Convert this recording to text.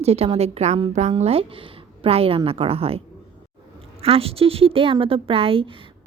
যেটা আমাদের গ্রাম বাংলায় প্রায় রান্না করা হয়। আসছে শীতে আমরা তো প্রায়।